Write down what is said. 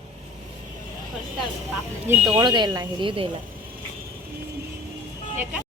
ನೀನು ತಗೊಳ್ಳೋದೇ ಇಲ್ಲ, ಹಿಡಿಯೋದೇ ಇಲ್ಲ. ಯಾಕ?